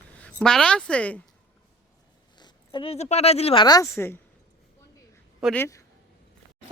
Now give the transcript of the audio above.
ভাড়া আছে, এটা যে পাঠাই দিলি ভাড়া আছে ওটির।